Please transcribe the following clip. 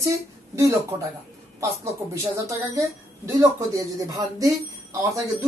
2 লক্ষ টাকা। 5,20,000 টাকাকে 2 লক্ষ দিয়ে যদি ভাগ দিই, আমার থাকে।